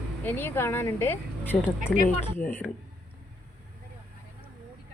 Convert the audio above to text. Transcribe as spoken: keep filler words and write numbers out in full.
ഇനിയും കാണാനുണ്ട്. ചുരത്തിലേക്ക് കയറി.